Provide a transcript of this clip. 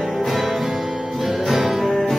(no speech)